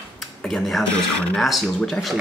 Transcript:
Again, they have those carnassials, which actually